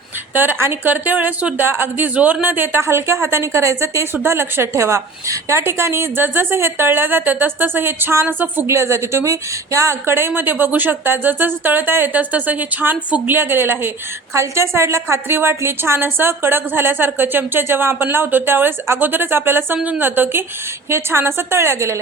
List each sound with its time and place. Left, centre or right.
0.3 s a woman's voice: right
4.1 s a woman's voice: right